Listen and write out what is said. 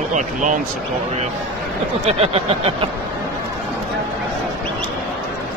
Look like a lawn supporter here.